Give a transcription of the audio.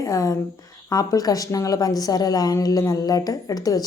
Apple കഷ്ണങ്ങൾ പഞ്ചസാര ലായനിയിൽ നല്ലതായിട്ട് എടുത്ത് വെച്ചു.